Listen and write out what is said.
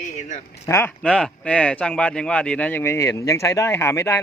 เห็นอ่ะ ฮะเนอะแน่ช่างบ้านยังว่าดีนะ ยังไม่เห็นยังใช้ได้หาไม่ได้